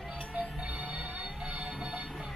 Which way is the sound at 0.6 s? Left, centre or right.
Right.